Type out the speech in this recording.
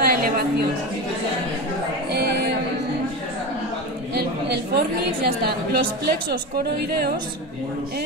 Elevación. El fornix ya está. Los plexos coroideos.